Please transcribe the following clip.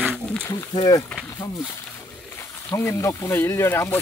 홍춘태 참 형님 덕분에 1년에 한 번씩.